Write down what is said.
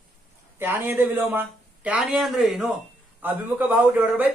Tan ಎದ ವಿಲೋಮ. Tan A ಅಂದ್ರೆ ಏನು? ಅಭಿಮುಖ ಬಾಹು ಡಿವೈಡೆಡ್ ಬೈ.